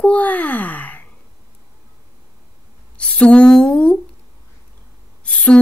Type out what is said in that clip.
冠，俗。